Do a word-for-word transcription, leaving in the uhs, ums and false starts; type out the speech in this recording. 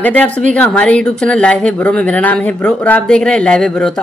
स्वागत है आप सभी का हमारे YouTube channel live है ब्रो में। मेरा नाम है ब्रो और आप देख रहे हैं लाइव है ब्रो। तो।